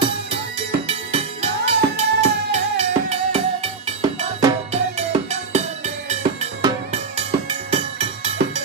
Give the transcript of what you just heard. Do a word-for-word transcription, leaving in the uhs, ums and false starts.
(no speech)